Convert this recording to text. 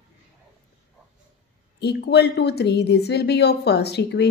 Equal to 3. This will be your first equation.